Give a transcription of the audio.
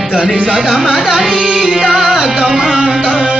ध नि सा ग म ध नि ध ग म ग।